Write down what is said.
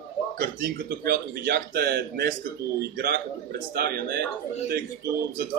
Картинката, която видяхте днес като игра, като представяне, тъй като за